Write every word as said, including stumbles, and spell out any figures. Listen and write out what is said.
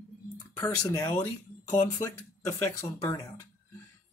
Personality conflict effects on burnout.